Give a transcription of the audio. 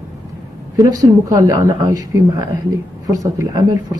في نفس المكان اللي أنا عايش فيه مع أهلي، فرصة العمل، فرصة.